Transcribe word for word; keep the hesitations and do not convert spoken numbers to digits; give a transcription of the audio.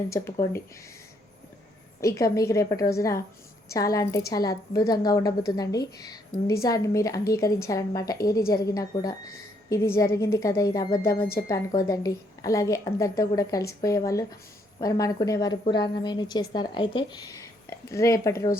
చెప్పుకోండి. ఇక మీకు రేపటి రోజున చాలా అంటే చాలా అద్భుతంగా ఉండబోతుందండి. నిజాన్ని మీరు అంగీకరించాలన్నమాట. ఏది జరిగినా కూడా ఇది జరిగింది కదా, ఇది అబద్ధం అని చెప్పి అనుకోదండి. అలాగే అందరితో కూడా కలిసిపోయే వాళ్ళు, మనం అనుకునేవారు పురాణమైన చేస్తారు. అయితే రేపటి రోజు.